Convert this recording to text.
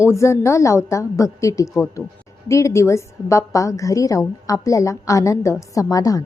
ओझं न लावता भक्ती टिकवतो. 1.5 दिवस बाप्पा घरी राहून आपल्याला आनंद, समाधान.